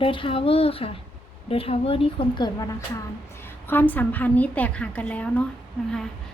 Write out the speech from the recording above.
The Tower ค่ะ The Tower นี่คนเกิดวันอังคาร ความสัมพันธ์นี้แตกหักกันแล้วเนาะนะคะ